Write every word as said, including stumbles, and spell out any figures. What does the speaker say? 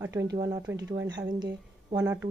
Twenty one or twenty two and having a one or two.